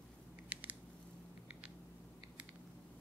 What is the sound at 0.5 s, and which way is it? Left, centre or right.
Scissors, centre.